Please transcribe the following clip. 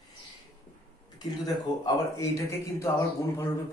কিন্তু দেখো, আবার এইটাকে কিন্তু আবার গুণফল রূপে।